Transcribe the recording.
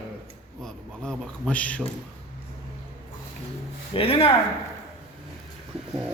Abi balığa bak maşallah. Belinay.